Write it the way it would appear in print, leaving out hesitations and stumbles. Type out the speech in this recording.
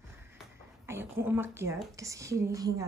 Ayaw kong umakyat kasi hinihingal.